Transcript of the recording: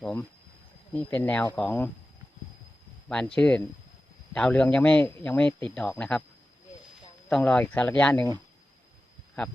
ผม นี่เป็นแนวของ บานชื่น ดาวเรืองยังไม่ติดดอกนะครับ ต้องรออีกสักระยะหนึ่ง ครับ